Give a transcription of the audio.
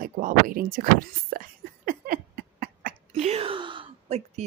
Like while waiting to go to set. Like